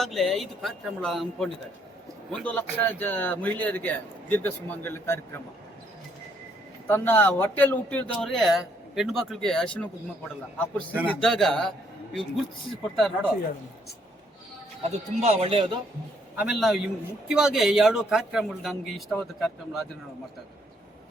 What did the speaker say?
ಈಗಾಗಲೇ 5 ಕಾರ್ಯಕ್ರಮಗಳು ಹಮ್ಮಿಕೊಂಡಿದ್ದಾರೆ. 1 ಲಕ್ಷ ಮಹಿಳೆಯರಿಗೆ ದೀರ್ಘ ಸುಮಂಗಲಿ ಕಾರ್ಯಕ್ರಮ. ತನ್ನ ಹೊಟ್ಟೆಯಲ್ಲಿ ಹುಟ್ಟಿದವರಿಗೆ ಹೆಣ್ಣು ಮಕ್ಕಳಿಗೆ ಅರಿಶಿನ ಕುಂಕುಮ ಕೊಡಲ್ಲ. ಆ ಪರಿಸ್ಥಿತಿ ಇದ್ದಾಗ ಇವ್ರು ಗುರುತಿಸಿ ಕೊಡ್ತಾರೆ ನೋಡು, ಅದು ತುಂಬಾ ಒಳ್ಳೆಯದು. ಆಮೇಲೆ ನಾವು ಈ ಮುಖ್ಯವಾಗಿ ಎರಡು ಕಾರ್ಯಕ್ರಮಗಳು, ನನಗೆ ಇಷ್ಟವಾದ ಕಾರ್ಯಕ್ರಮಗಳು ಆಚರಣೆ ಮಾಡ್ತಾ ಇದ್ದಾರೆ.